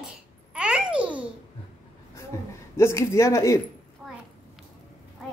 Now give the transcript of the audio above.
Ernie. Just give Diana eat. What?